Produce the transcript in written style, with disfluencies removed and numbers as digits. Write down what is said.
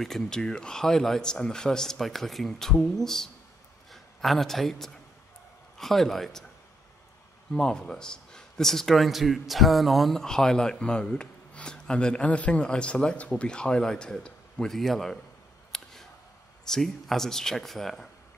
We can do highlights, and the first is by clicking Tools, Annotate, Highlight. Marvelous. This is going to turn on highlight mode, and then anything that I select will be highlighted with yellow. See, as it's checked there.